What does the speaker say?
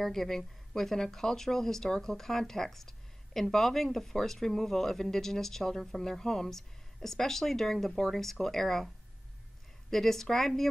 Caregiving within a cultural historical context involving the forced removal of Indigenous children from their homes, especially during the boarding school era. They describe the